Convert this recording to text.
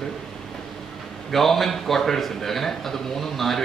Government quarters ഉണ്ട്. അങ്ങനെ അത് 3ഉം 4.